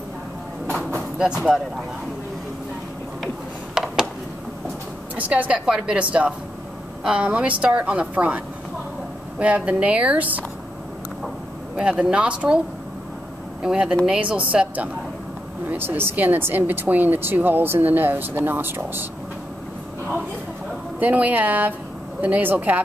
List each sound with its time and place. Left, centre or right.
1.1 s speech: centre
3.7 s a sound: centre
5.1 s speech: right
9.4 s speech: centre
11.7 s speech: centre
15.7 s speech: right
21.0 s speech: right